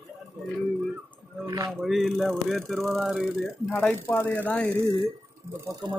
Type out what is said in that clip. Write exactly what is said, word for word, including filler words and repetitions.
இருக்குது. அதெல்லாம் வழி இல்லை, ஒரே தெருவாக தான் இருக்குது, நடைபாதையாக தான் இருக்குது இந்த பக்கமாக.